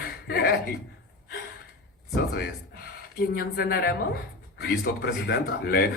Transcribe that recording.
Ej, co to jest? Pieniądze na remont? List od prezydenta?